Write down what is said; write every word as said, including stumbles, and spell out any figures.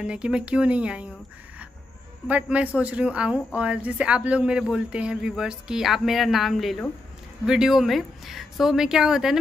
है कि मैं क्यों नहीं आई हूँ, बट मैं सोच रही हूँ आऊँ। और जैसे आप लोग मेरे बोलते हैं व्यूवर्स कि आप मेरा नाम ले लो वीडियो में, सो मैं क्या होता है ना।